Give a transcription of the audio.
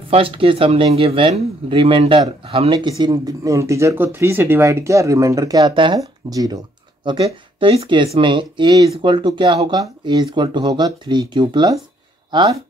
First case हम लेंगे when reminder, हमने किसी इंटीजर को 3 से डिवाइड किया, रिमाइंडर क्या आता है 0। ओके, तो इस केस में a is equal to क्या होगा, a is equal to होगा 3q plus r।